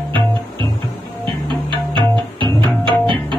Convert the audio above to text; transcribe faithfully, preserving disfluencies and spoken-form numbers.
(no speech)